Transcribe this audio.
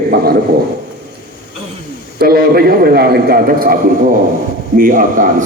มหานคร ตลอดระยะเวลาแห่งการรักษาคุณพ่อมีอาการ